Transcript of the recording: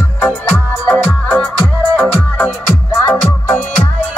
लाल।